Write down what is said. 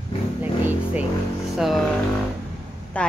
Nagising. So,